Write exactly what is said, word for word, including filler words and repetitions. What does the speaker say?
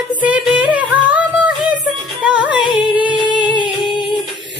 से बिरहा मोहे सताए रे।